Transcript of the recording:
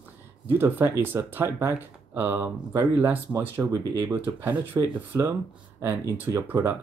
Due to the fact it's a tight bag, very less moisture will be able to penetrate the film and into your product.